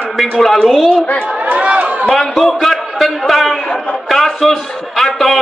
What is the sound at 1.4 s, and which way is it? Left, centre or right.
Speech, right.